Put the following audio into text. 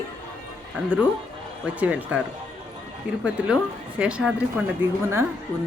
అందరూ వచ్చి వెళ్తారు. తిరుపతిలో శేషాద్రి కొండ దిగువన ఉంది.